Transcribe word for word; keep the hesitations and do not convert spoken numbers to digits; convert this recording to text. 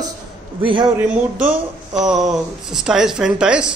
We have removed the uh, tires, front tires.